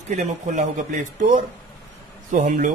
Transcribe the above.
उसके लिए हमें खोलना होगा प्ले स्टोर। सो हम लोग।